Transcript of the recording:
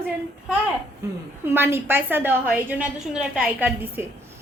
হ্যাঁ, মানি পয়সা দেওয়া হয়, এই জন্য এত সুন্দর একটা I card দিছে।